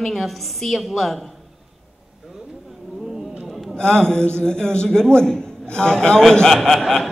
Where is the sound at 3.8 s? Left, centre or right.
Centre.